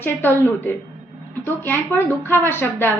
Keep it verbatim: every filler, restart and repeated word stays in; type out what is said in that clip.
છે તલનું તેલ. તો ક્યાંય પણ દુખાવા શબ્દ આવે.